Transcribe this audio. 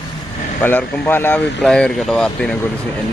പലർക്കും പല അഭിപ്രായമായിരിക്കും കേട്ടോ വാർത്തയെ കുറിച്ച്.